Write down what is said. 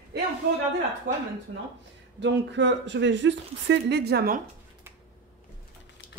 Et on peut regarder la toile maintenant. Donc je vais juste pousser les diamants.